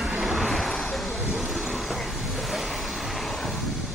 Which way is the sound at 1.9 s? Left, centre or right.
Centre.